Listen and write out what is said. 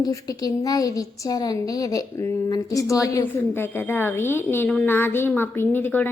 Gift కింద ఇది ఇచ్చారండి. ఇదే మనకి బాటిల్స్ ఉంటాయి కదా అవి. నేను నాది మా పిన్నిది కూడా.